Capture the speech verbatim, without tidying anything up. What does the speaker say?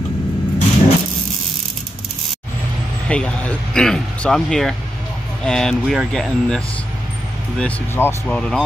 Hey guys, so I'm here and we are getting this this exhaust welded on.